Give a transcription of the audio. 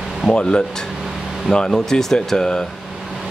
More alert. Now I noticed that.